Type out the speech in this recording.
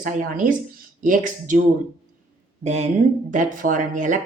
Ion is X joule. Then that for an